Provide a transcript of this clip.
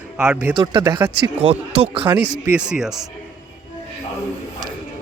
আর ভেতরটা দেখাচ্ছি কতখানি স্পেসিয়াস।